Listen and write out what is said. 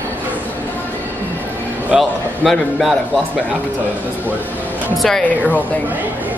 Well, I'm not even mad, I've lost my appetite at this point. I'm sorry I ate your whole thing.